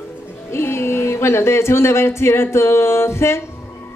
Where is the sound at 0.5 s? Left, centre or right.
Left.